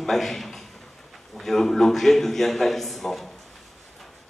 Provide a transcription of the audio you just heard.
Magique, où l'objet devient talisman.